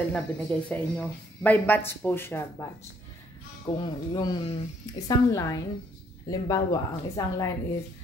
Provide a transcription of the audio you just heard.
Na binigay sa inyo. By batch po siya, batch. Kung yung isang line, halimbawa, ang isang line is